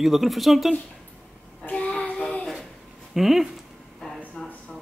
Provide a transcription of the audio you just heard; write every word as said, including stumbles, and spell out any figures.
You looking for something? That is not sulfur. Hmm? That is not sulfur.